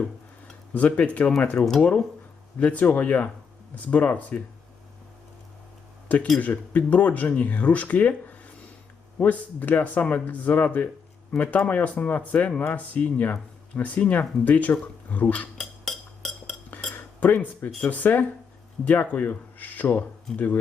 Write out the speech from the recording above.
За 5 км вгору. Для цього я збирав ці такі вже підброджені грушки. Ось для саме заради мета моя основна — це насіння. Насіння дичок груш. В принципі, це все. Дякую, що дивилися.